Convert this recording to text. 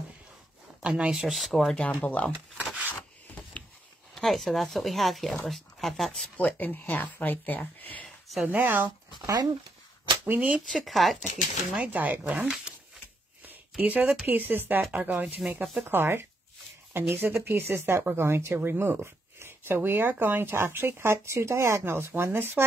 a nicer score down below. All right, so that's what we have here. We have that split in half right there. So now we need to cut, if you see my diagram, these are the pieces that are going to make up the card, and these are the pieces that we're going to remove. So we are going to actually cut two diagonals, one this way.